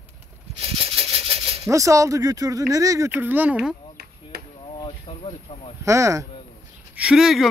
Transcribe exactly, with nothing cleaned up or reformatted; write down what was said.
Nasıl aldı götürdü? Nereye götürdü lan onu? Abi şeye doğru, ağaçlar var ya, çam ağaçları. He. Oraya doğru. Şuraya göm.